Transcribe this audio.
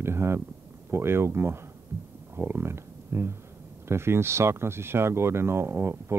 Det här på Eugmoholmen. Den finns, saknas i skärgården och på